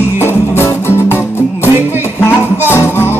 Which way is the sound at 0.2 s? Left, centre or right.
Left.